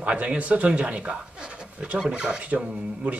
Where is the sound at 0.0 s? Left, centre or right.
Right.